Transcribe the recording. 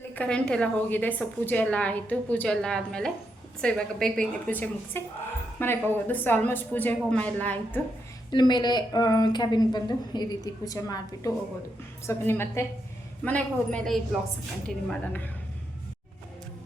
Current ಎಲ್ಲ ಹೋಗಿದೆ. So ಪೂಜೆ ಎಲ್ಲ ಆಯಿತು. ಪೂಜೆ ಎಲ್ಲ ಆದಮೇಲೆ, ಸೊ ಇವಾಗ ಬೇಗ ಬೇಗ ಪೂಜೆ ಮುಗಿಸಿ ಮನೆಗೆ ಹೋಗೋದು. ಸೊ ಆಲ್ಮೋಸ್ಟ್ ಪೂಜೆ ಹೋಮ ಎಲ್ಲ ಆಯಿತು. ಇಲ್ಲಿ ಮೇಲೆ ಕ್ಯಾಬಿನ್ಗೆ ಬಂದು ಈ ರೀತಿ ಪೂಜೆ ಮಾಡಿಬಿಟ್ಟು ಹೋಗೋದು. ಸೊ ಬನ್ನಿ, ಮತ್ತೆ ಮನೆಗೆ ಹೋದ್ಮೇಲೆ ಈ ವ್ಲಾಗ್ಸ್ ಕಂಟಿನ್ಯೂ ಮಾಡೋಣ.